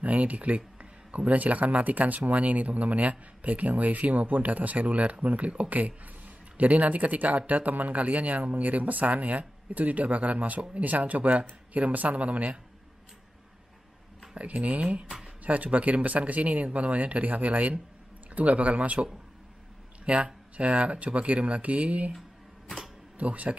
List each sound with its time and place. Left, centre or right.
0.0 s speech: right
14.3 s speech: right
20.1 s speech: right
23.1 s speech: right